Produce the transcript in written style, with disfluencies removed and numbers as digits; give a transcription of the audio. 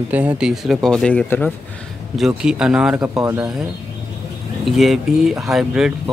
चलते हैं तीसरे पौधे की तरफ, जो कि अनार का पौधा है। ये भी हाइब्रिड।